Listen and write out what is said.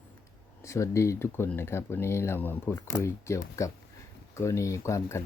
สวัสดีทุกคนนะครับ วันนี้เรามาพูดคุยเกี่ยวกับ กรณีความขัด